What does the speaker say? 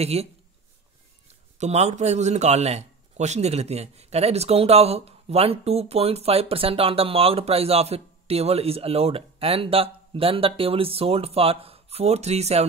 देखिए तो market price मुझे निकालना है। क्वेश्चन देख लेते हैं। कहता है discount of 12.5% on the marked price of a table is allowed and then the table is sold for 4375।